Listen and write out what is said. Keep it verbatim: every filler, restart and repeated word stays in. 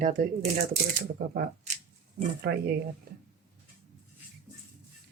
അത് ഇതിന്റെ അകത്ത് കൂടെ ഇട്ട് കൊടുക്കാം. അപ്പോൾ ഒന്ന് ഫ്രൈ ചെയ്യാട്ടെ.